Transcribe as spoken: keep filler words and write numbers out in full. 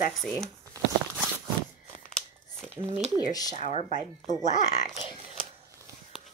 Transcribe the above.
Sexy. See, Meteor Shower by Black.